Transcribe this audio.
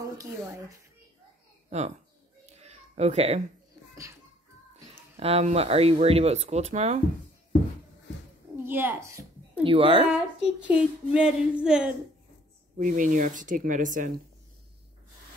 Monkey life. Oh. Okay. Are you worried about school tomorrow? Yes. You are? I have to take medicine. What do you mean you have to take medicine?